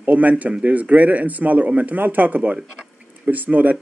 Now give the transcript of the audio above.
Omentum. There's greater and smaller omentum. I'll talk about it. But just know that.